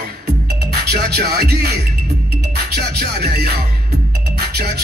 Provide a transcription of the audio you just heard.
Cha-cha again. Cha-cha now, y'all. Cha-cha.